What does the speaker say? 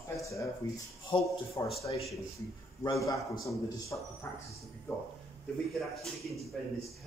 Better if we halt deforestation, if we row back on some of the destructive practices that we've got, then we could actually begin to bend this